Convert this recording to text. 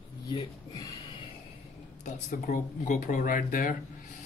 Yeah, that's the GoPro right there.